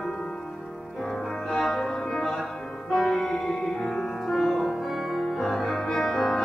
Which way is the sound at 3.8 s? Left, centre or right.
Centre.